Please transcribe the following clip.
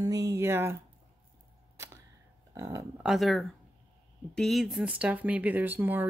The other beads and stuff, maybe there's more